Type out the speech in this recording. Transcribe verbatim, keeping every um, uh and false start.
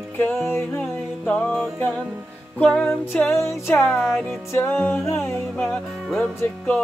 เคยให้ต่อกัน ความเฉยชาที่เธอให้มา เริ่มจะโก